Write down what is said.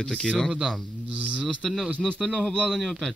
Такий, З цього, да. З остального обладнання опять.